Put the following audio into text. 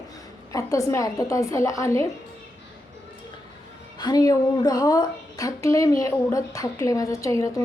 आत्ताच मी अर्धा तास झाला आले आणि एवढं थकले मी, एवढं थकले, माझा चेहरा तुम्ही.